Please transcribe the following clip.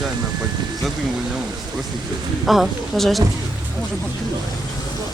Події. Задимлення, вон, спросите. Ага, пожежники.